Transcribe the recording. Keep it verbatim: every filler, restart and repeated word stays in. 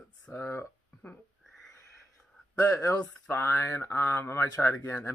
So, but it was fine. Um, I might try it again. And